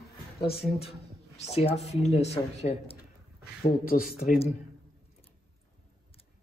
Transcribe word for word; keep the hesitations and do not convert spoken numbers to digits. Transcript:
Da sind sehr viele solche Fotos drin.